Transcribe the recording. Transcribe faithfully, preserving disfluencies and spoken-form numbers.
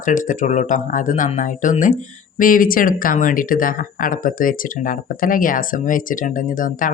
എടുത്തിട്ടുള്ളൂ കേട്ടോ. അത് നന്നായിട്ടൊന്ന് വേവിച്ചെടുക്കാൻ വേണ്ടിയിട്ട് ഇതാ അടപ്പത്ത് വെച്ചിട്ടുണ്ട്. അടപ്പത്തല്ല, ഗ്യാസും വെച്ചിട്ടുണ്ട്. ഇനി ഇതൊന്ന്.